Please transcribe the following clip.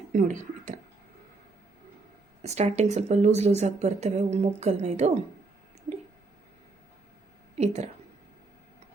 ನೋಡಿ, ಈ ಥರ ಸ್ಟಾರ್ಟಿಂಗ್ ಸ್ವಲ್ಪ ಲೂಸ್ ಲೂಸಾಗಿ ಬರ್ತವೆ, ಮೊಗ್ಗಲ್ವ ಇದು. ನೋಡಿ, ಈ ಥರ.